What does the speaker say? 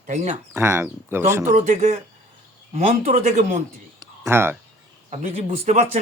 তাই না? হ্যাঁ, গবেষণা। তন্ত্র থেকে মন্ত্র থেকে মন্ত্রী। হ্যাঁ। আপনি কি বুঝতে পারছেন?